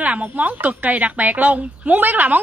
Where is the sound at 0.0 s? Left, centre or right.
Right.